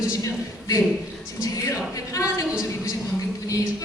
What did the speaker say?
주시면 네, 지금 제일 앞에 파란색 옷을 입으신 관객분이.